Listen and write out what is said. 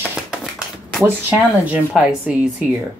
What's challenging Pisces here?